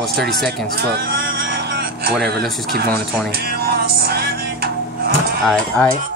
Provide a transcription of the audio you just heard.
Was 30 seconds, fuck. Whatever, let's just keep going to 20. Alright.